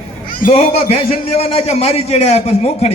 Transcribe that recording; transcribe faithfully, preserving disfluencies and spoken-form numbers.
ડોહોબા ભેંસન લેવાના છે, મારી ચડ્યા પછી હું ખડી.